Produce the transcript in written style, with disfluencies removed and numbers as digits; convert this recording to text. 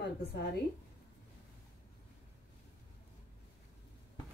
இருக்குது சாரி.